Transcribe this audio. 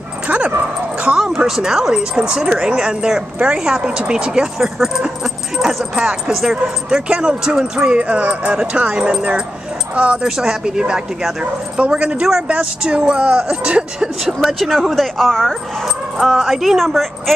Kind of calm personalities considering, and they're very happy to be together as a pack because they're kenneled 2 and 3 at a time, and they're so happy to be back together. But we're going to do our best to let you know who they are. ID number